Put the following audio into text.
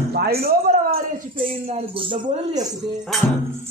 బావి లోపల వారేసిపోయిందని గుడ్డ బోధలు చెప్తే.